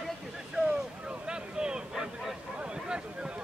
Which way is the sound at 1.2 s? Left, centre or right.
Centre.